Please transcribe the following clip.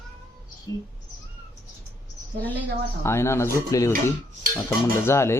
त्याला लय वाटावं. आई नाना झोपलेली होती. आता म्हणलं झाले.